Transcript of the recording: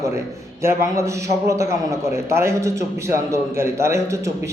করে, যারা বাংলাদেশের সফলতা কামনা করে, তারাই হচ্ছে 24-এর আন্দোলনকারী, তারাই হচ্ছে 24।